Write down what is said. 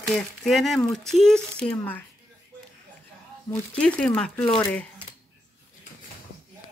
Que tiene muchísimas, muchísimas flores.